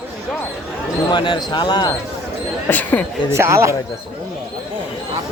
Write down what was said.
কুমানের শালা। শালা।